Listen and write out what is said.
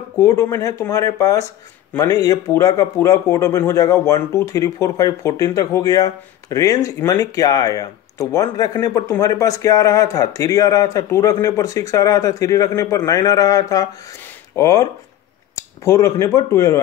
Codomain है तुम्हारे पास, माने ये पूरा का पूरा कोडोमेन हो जाएगा 1 2 3 4 5 14 तक हो गया। रेंज माने क्या आया, तो 1 रखने पर तुम्हारे पास क्या आ रहा था, 3 आ रहा था, 2 रखने पर 6 आ रहा था, 3 रखने पर 9 आ रहा था और 4 रखने पर 12।